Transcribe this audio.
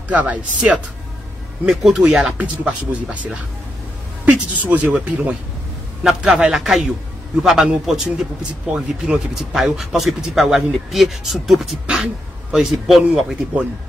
Travay, sèt, men kote w ye a la, pitit ou pa sipoze pase la. Pitit ou sipoze wè pi lwen. N ap travay lakay yo. Yo pa ba nou opòtinite pou pitit pa w rive pi lwen ke pitit pa yo, paske pitit pa yo va vin met pye sou do pitit pa nou. Paske se bòn ou yo ap rete bòn.